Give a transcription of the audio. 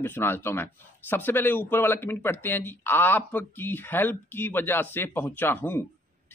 सुना देता हूँ मैं। सबसे पहले ऊपर वाला कमेंट पढ़ते हैं जी, आपकी हेल्प की वजह से पहुंचा हूं।